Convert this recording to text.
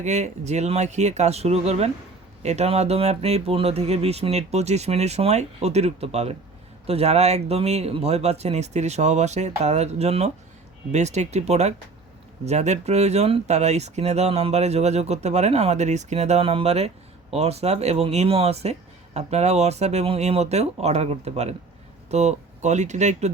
আগে জেল মাখিয়ে কাজ শুরু করবেন। এটার মাধ্যমে আপনি 15 থেকে 20 মিনিট, 25 মিনিট সময় অতিরিক্ত পাবেন। তো যারা একদমই ভয় পাচ্ছেন স্ত্রী সহবাসে, তাদের জন্য বেস্ট একটি প্রোডাক্ট। যাদের প্রয়োজন তারা স্ক্রিনে দেওয়া নাম্বারে যোগাযোগ করতে পারেন। আমাদের স্ক্রিনে দেওয়া নাম্বারে হোয়াটসঅ্যাপ এবং ইমো আছে, আপনারা হোয়াটসঅ্যাপ এবং ইমোতেও অর্ডার করতে পারেন। তো কোয়ালিটিটা একটু।